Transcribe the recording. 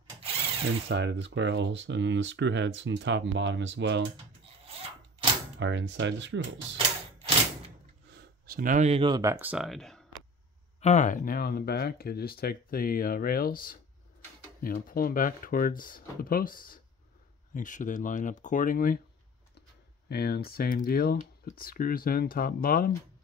inside of the square holes, and then the screw heads from the top and bottom as well are inside the screw holes. So now we can go to the back side. All right, now on the back, you just take the rails, pull them back towards the posts, make sure they line up accordingly. And same deal, put screws in top and bottom.